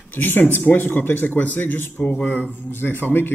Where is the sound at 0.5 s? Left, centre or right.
Left.